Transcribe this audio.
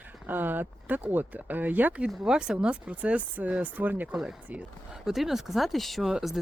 Так от, як відбувався у нас процес створення колекції? Потрібно сказати, що з